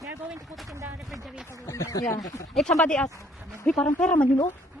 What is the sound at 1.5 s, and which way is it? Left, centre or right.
Speech, left.